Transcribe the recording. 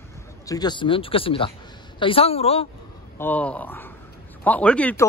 즐겼으면 좋겠습니다. 자, 이상으로 월계1동.